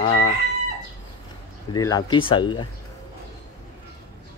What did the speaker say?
Đi làm ký sự.